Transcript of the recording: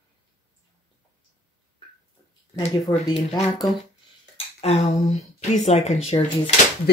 Thank you for being back. Please like and share this video.